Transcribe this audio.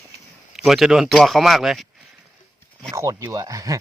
กลัวจะโดนตัวเขามากเลย มันขดอยู่อะ